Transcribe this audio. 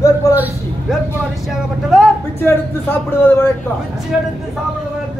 வேற்போல ரிஷி. வேற்போல ரிஷியாகப்பட்டவர் பிச்சை எடுத்து சாப்பிடுவது வழக்கம். பிச்சை எடுத்து சாப்பிடுவது வழக்கம்.